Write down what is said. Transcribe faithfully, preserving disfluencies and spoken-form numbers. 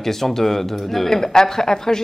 Question de... de, de... Non, mais après, après.